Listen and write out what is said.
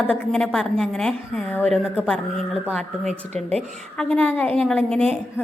അതൊക്കെ ഇങ്ങനെ പറഞ്ഞ് അങ്ങനെ ഓരോന്നൊക്കെ പറഞ്ഞ് ഞങ്ങൾ പാട്ടും വെച്ചിട്ടുണ്ട്. അങ്ങനെ ഞങ്ങളിങ്ങനെ.